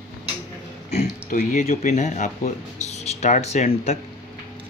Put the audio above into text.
तो ये जो पिन है आपको स्टार्ट से एंड तक।